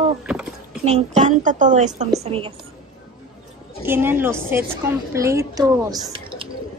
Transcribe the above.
Me encanta todo esto, mis amigas. Tienen los sets completos.